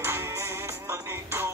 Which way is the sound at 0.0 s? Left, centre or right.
Right.